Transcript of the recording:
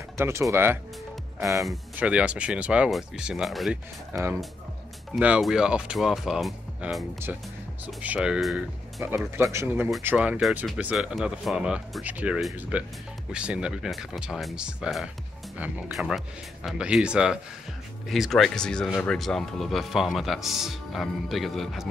Done a tour there. Show the ice machine as well. You've seen that already. Now we are off to our farm to sort of show that level of production, and then we'll try and go to visit another farmer, Rich Keary, who's a bit, we've seen that, we've been a couple of times there on camera, but he's great because he's another example of a farmer that's bigger than, has